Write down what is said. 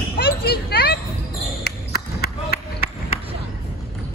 Hey, defense!